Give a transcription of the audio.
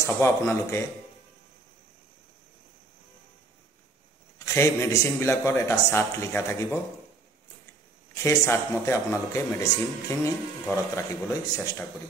চাব আপোনালোকে, সেই মেডিচিনবিলাকৰ এটা চাৰ্ট লিখা থাকিব। সেই চাৰ্ট মতে আপোনালোকে মেডিচিনখিনি ঘৰত ৰাখিবলৈ চেষ্টা কৰিব।